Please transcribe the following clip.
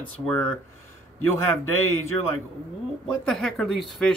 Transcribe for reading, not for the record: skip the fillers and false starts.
Where you'll have days you're like, what the heck are these fish